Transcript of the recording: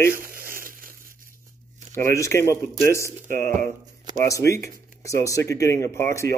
And I just came up with this last week because I was sick of getting epoxy